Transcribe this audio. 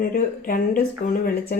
ഒരു 2 സ്പൂണ് വെളിച്ചെണ്ണ.